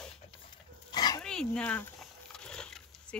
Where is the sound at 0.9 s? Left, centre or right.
Centre.